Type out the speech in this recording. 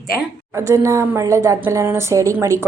ಅದನ್ನು ಮಳ್ಳದಾದ್ಮೇಲೆ ನಾನು ಸೈಡಿಗೆ.